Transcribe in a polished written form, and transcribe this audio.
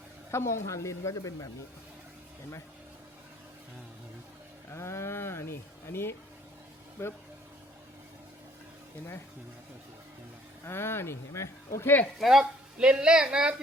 ถ้ามองผ่านเลนส์ก็จะเป็นแบบนี้ เห็นไหม เห็น นี่ อันนี้ปึ๊บ เห็นไหม เห็นครับโอเคเห็นแล้ว นี่เห็นไหมโอเคนะครับ เลนส์แรกนะครับ